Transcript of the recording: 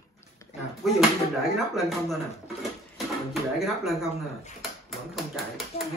Ví dụ như mình để cái nắp lên không thôi nè, mình chỉ để cái nắp lên không nè, vẫn không chạy.